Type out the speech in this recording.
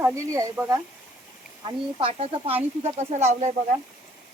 झालेली आहे बघा. आणि पाटाचं पाणी सुद्धा कसं लावलंय बघा.